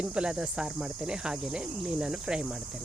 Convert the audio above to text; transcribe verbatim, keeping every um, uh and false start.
Simple ಆದ ಸಾರು ಮಾಡ್ತೇನೆ, ಹಾಗೆಯೇ ಮೀನನ್ನು ಫ್ರೈ ಮಾಡ್ತೇನೆ.